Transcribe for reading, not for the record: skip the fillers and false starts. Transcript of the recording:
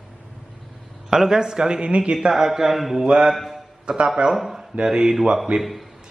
Halo guys, kali ini kita akan buat ketapel dari dua klip.